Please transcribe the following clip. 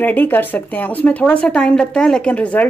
Ready कर सकते हैं। उसमें थोड़ा सा टाइम लगता है लेकिन रिजल्ट।